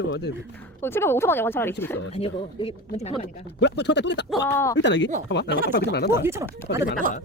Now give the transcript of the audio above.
완전 700원 5,000원이야 차라리. 치고 있어. 아니 여보, 여기 뭔지 말고 하니까. 뭐야? 또 됐다, 또 됐다. 와. 일단 여기. 봐봐. 아빠 거짓말 안 한다. 1,000원. 아빠 거짓말 안 한다.